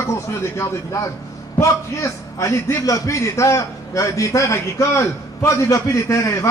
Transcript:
Construire des cœurs de village. Pas, Chris, aller développer des terres agricoles, pas développer des terrains verts.